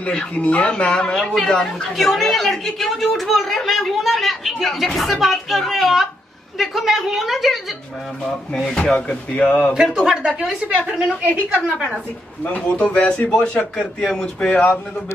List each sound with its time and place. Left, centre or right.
0.0 s a man's voice: left
0.8 s speech: centre
2.0 s a woman's voice: centre
8.5 s speech: centre
8.9 s a man's voice: left
9.8 s speech: centre
10.7 s a woman's voice: centre
12.4 s a man's voice: left
14.0 s speech: centre
14.5 s a man's voice: left